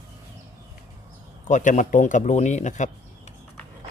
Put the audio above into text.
ก็จะมาตรงกับรูนี้นะครับ